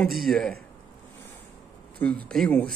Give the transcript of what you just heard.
Bom dia, tudo bem com